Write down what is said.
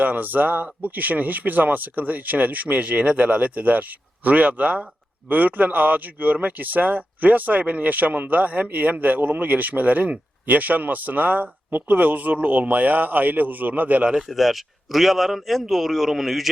Bu kişinin hiçbir zaman sıkıntı içine düşmeyeceğine delalet eder. Rüyada böğürtlen ağacı görmek ise rüya sahibinin yaşamında hem iyi hem de olumlu gelişmelerin yaşanmasına, mutlu ve huzurlu olmaya, aile huzuruna delalet eder. Rüyaların en doğru yorumunu Yüce